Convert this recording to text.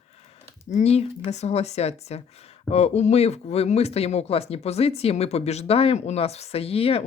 Ні, не согласяться. Ми стоїмо в класній позиції, ми побіждаємо, у нас все є.